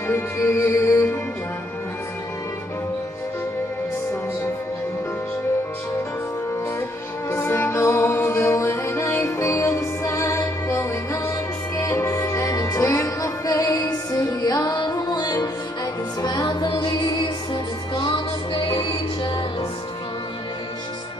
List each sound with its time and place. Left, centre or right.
0.1 s music: left
7.2 s music: left
17.9 s music: left